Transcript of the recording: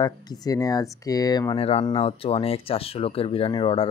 কিচেনে আজকে মানে রান্না হচ্ছে অনেক, 400 লোকের বিরিয়ানির অর্ডার।